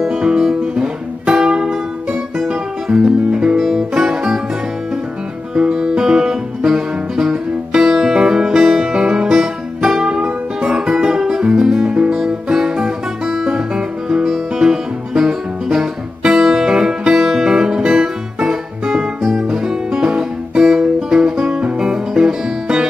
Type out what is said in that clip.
(no speech)